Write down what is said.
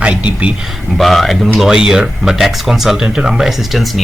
ITP বা একজন lawyer বা ট্যাক্স কনসালটেন্টের আমরা অ্যাসিস্ট্যান্স নিয়ে।